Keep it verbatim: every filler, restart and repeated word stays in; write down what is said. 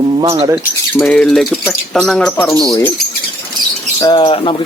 ചുമ്മാ അങ്ങോട്ട് മേളിലേക്ക് പെട്ടെന്ന് അങ്ങോട്ട് പറന്നുപോയി. നമുക്ക്.